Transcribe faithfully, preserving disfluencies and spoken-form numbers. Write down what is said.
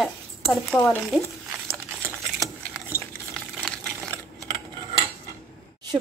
కలుపుకోవాలండి.